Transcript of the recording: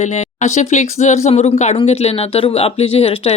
असे फ्लिक्स जर समोरून काढून घेतले ना, तर आपली जी हेअरस्टाईल.